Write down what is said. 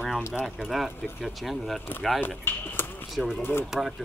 Around back of that to catch the end of that to guide it. So with a little practice.